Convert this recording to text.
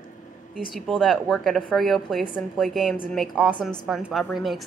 These people that work at a froyo place and play games and make awesome SpongeBob remakes.